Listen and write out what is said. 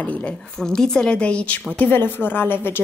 Fundițele de aici, motivele florale vegetale.